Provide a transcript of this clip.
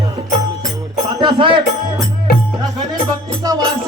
तात्यासाहेब, या गणेश भक्तीचा वारसा.